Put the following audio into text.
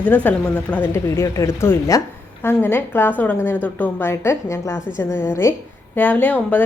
സ്ഥലം വന്നപ്പോൾ അതിന്റെ വീഡിയോ ഇട്ട് എടുത്തുമില്ല. അങ്ങനെ ക്ലാസ് തുടങ്ങുന്നതിന് തൊട്ട് മുമ്പായിട്ട് ഞാൻ ക്ലാസ്സിൽ ചെന്ന് കയറി. രാവിലെ 9:30.